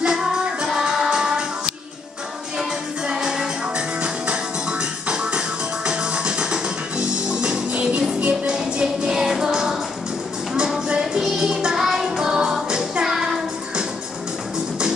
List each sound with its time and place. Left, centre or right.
0.0 s music: centre
3.1 s music: centre